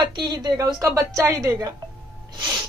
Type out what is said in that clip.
पति ही देगा, उसका बच्चा ही देगा।